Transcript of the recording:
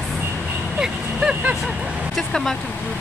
Just come out of